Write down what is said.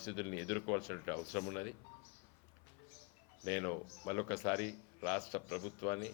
పరిస్థితుల్ని ఎదుర్కోవాల్సినటువంటి అవసరం ఉన్నది. నేను మరొకసారి రాష్ట్ర ప్రభుత్వాన్ని,